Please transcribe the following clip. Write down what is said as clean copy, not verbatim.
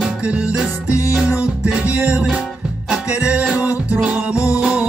Que el destino te lleve a querer otro amor.